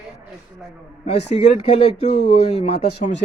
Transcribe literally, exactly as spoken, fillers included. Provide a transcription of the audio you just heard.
Cigarette খেলে একটু ওই মাথার সমস্যা।